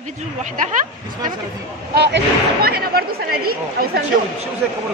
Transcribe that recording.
فيديو لوحدها. اسمها صناديق. انتوا بتسموها هنا برضو صناديق أو صندوق؟ بتشوي زي الكابوريا.